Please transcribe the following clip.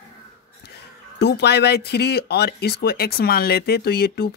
2 pi by 3 और इसको x मान लेते तो ये 2।